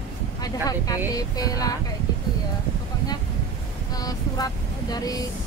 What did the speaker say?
Ada KTP lah kayak gitu ya. Pokoknya surat dari.